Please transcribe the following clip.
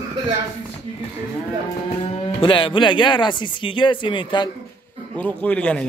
Bularga rossiyskiyga semental urug' qo'yilgan ekan.